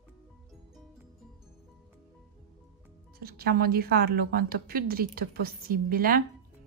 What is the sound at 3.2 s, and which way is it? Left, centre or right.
A woman's voice, right.